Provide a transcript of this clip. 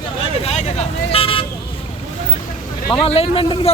মামা lane maintain.